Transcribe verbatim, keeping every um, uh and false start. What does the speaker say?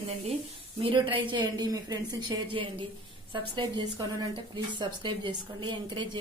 మీరు ట్రై చేయండి, మీ ఫ్రెండ్స్కి షేర్ చేయండి. సబ్స్క్రైబ్ చేసుకోవాలంటే ప్లీజ్ సబ్స్క్రైబ్ చేసుకోండి, ఎంకరేజ్.